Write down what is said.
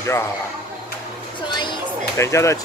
就好了。什么意思？等一下再。